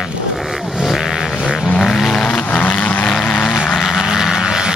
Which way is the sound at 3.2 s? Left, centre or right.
Left.